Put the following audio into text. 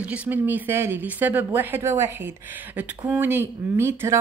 الجسم المثالي لسبب واحد ووحيد، تكوني متر.